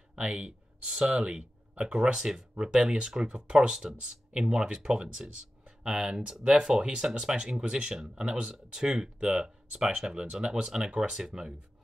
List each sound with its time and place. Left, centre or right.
0.3 s speech: centre
6.8 s speech: right